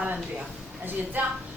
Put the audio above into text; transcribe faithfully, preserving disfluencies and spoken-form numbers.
하면 돼요. 아시겠죠?